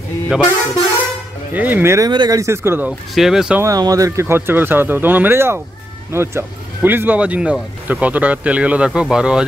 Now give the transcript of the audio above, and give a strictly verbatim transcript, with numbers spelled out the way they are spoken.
এই মেরে মেরে গাড়ি শেষ করে দাও, সেভের সময় আমাদেরকে খরচা করে সারাতে হবে, তোমরা মেরে যাও, নো চাপ। পুলিশ বাবা জিন্দাবাদ। তো কত টাকার তেল গেল দেখো, বারো হাজার।